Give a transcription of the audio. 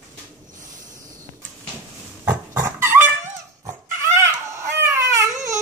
(no speech)